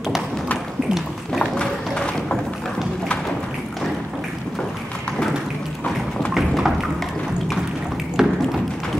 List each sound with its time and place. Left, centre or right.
1.4 s run: centre
6.3 s a sound: centre
8.2 s thump: centre